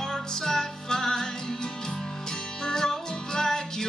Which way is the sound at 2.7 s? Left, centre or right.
Centre.